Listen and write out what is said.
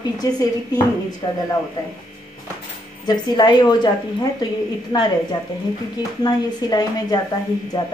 पीछे से भी 3 इंच का गला होता है। जब सिलाई हो जाती है तो ये इतना रह जाते हैं, क्योंकि इतना ये सिलाई में जाता ही जाता।